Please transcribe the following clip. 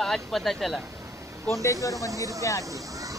आज पता चला कोंडेश्वर मंदिर पे आके।